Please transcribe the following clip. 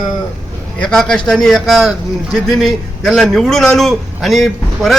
एका कष्टाने, एका जिद्दीने त्यांना निवडून आणू आणि परत.